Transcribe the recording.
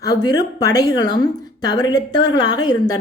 அவ்விரு படைகளும் தவறிழைத்தவர்களாக இருந்தனர்.